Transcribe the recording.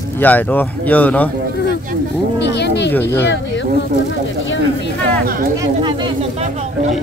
Dài đó, giờ nó. Giờ.